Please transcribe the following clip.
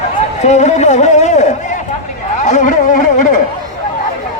சரி, விடு விடு விடு. அத விடு விடு விடு.